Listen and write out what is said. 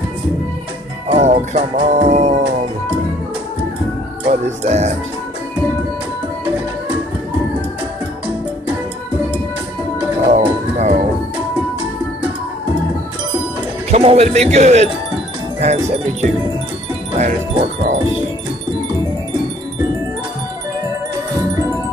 Oh, come on. What is that? Oh, no. Come on, let it be good. 972. 94 cross.